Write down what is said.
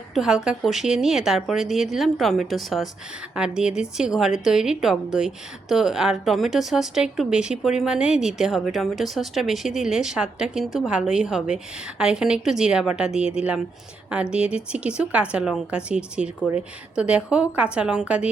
একটু হালকা কষিয়ে নিয়ে তারপরে দিয়ে দিলাম টমেটো সস, আর দিয়ে দিচ্ছি ঘরে তৈরি টক দই। তো আর টমেটো সসটা একটু বেশি পরিমাণেই দিতে হবে, টমেটো সসটা বেশি দিলে স্বাদটা কিন্তু ভালোই হবে। আর এখানে একটু জিরা বাটা দিয়ে দিলাম, আর দিয়ে দিচ্ছি কিছু কাঁচা লঙ্কা চিরচির করে। তো দেখো কাঁচা লঙ্কা দিয়ে।